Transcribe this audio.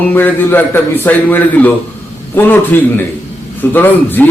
মেরে দিল, একটা মিসাইল মেরে দিল, কোনো ঠিক নেই। সুতরাং যে